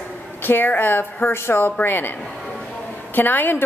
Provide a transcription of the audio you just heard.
Care of Herschel Brannon. Can I endorse?